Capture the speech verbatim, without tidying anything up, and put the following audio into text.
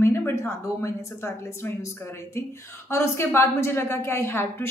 महीने, बट हाँ दो महीने से तो एटलीस्ट मैं यूज़ कर रही थी। और उसके बाद मुझे लगा कि I have to.